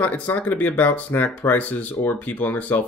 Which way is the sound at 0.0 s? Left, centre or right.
Left.